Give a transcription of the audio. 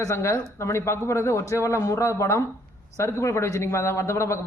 சங்கர். நம்ம இன்னைக்கு பார்க்க போகிறது ஒற்றை வரல மூன்றாவது படம் சறுக்கு படம் வச்சிருக்கீங்க. அந்த படம் பார்க்க.